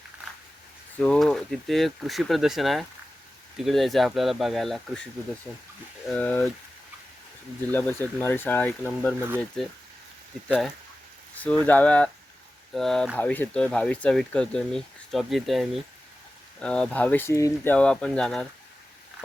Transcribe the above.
So तिथे कृषी प्रदर्शन आहे, तिकडे जायचं आहे आपल्याला बघायला कृषी प्रदर्शन. जिल्हा परिषद मराठी शाळा 1 नंबरमध्ये जायचं आहे, तिथं आहे. सो जाव्या. भावेश येतो आहे, भावेशचा वेट करतो आहे मी. स्टॉप इथे आहे मी. भावेश येईल तेव्हा आपण जाणार.